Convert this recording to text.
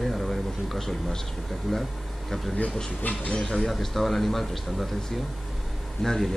Ahora veremos un caso el más espectacular, que aprendió por su cuenta. Nadie sabía que estaba el animal prestando atención, nadie le